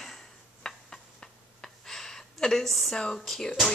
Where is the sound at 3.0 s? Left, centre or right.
Centre.